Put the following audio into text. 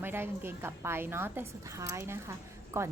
ไม่ได้กางเกงกลับไปเนาะแต่สุดท้ายนะคะ ก่อน